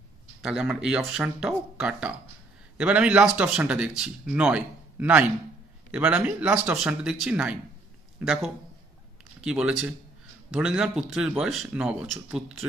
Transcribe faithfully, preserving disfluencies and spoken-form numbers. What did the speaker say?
তাহলে আমার এই অপশানটাও কাটা। এবার আমি লাস্ট অপশানটা দেখছি নয়, নাইন। এবার আমি লাস্ট অপশানটা দেখছি নাইন। দেখো কি বলেছে, ধরে নিলাম পুত্রের বয়স ন বছর, পুত্রের।